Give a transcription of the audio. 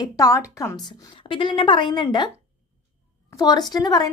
A thought comes. അപ്പോൾ ഇതിൽ തന്നെ പറയുന്നുണ്ട്, ഫോറസ്റ്റ് എന്ന് പറയുന്ന.